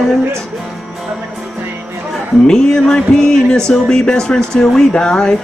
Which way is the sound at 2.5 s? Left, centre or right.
Centre.